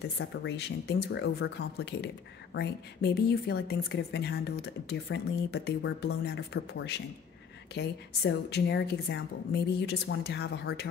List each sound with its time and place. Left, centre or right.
0.2 s a woman's voice: left